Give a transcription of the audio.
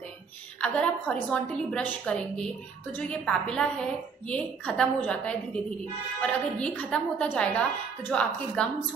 हैं। अगर आप हॉरिजॉन्टली ब्रश करेंगे तो जो ये पैपिला है ये ख़त्म हो जाता है धीरे धीरे, और अगर ये ख़त्म होता जाएगा तो जो आपके गम्स